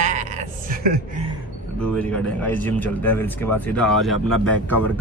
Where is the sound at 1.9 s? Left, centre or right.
Centre.